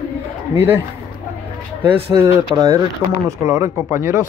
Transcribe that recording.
Mire, entonces para ver cómo nos colaboran, compañeros.